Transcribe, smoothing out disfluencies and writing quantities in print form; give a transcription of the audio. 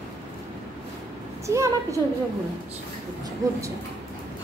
Chia আমার পিছনে পিছনে ঘুরছে ঘুরছে ঘুরছে।